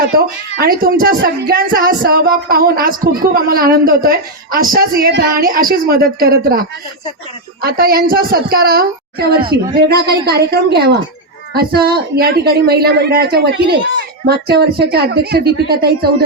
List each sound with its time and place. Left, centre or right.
0.6 s speech: right